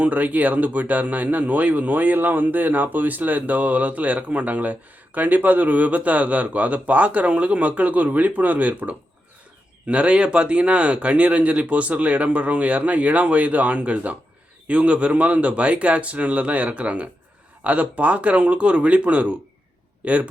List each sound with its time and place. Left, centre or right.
0.0 s speech: right